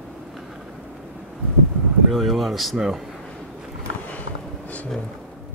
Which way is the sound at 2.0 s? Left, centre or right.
Centre.